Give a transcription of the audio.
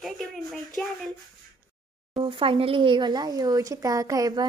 Stay tuned in my channel. Finally ହେଇଗଲା। ଇଏ ହେଉଛି ତା ଖାଇବା।